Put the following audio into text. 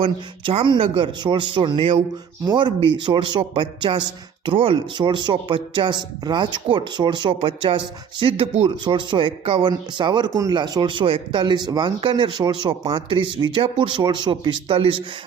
Jamnagar 1690, Morbi 1650, Dhrol 1650, Rajkot 1650, Siddhpur 1651, Savarkundla 1641, Wankaner 1635, Vijapur 1645.